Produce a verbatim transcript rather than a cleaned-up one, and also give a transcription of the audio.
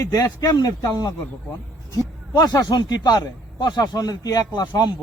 দেশ কেমনে চালনা করবো কোন? প্রশাসন কি পারে? প্রশাসনের কি একলা সম্ভব?